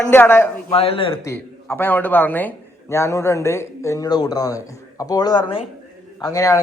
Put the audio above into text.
വണ്ടി അവിടെ വയലിൽ നിർത്തി. അപ്പൊ ഞാൻ അവളോട് പറഞ്ഞ് ഞാനിവിടെ ഉണ്ട്, എന്നോട് കൂട്ടണമെന്ന്. അപ്പോൾ ഓള് പറഞ്ഞ് അങ്ങനെയാണെങ്കിൽ.